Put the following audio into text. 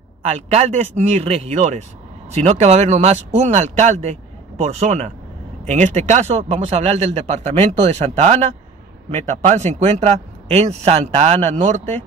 Alcaldes ni regidores, sino que va a haber nomás un alcalde por zona. En este caso vamos a hablar del departamento de Santa Ana. Metapán se encuentra en Santa Ana Norte.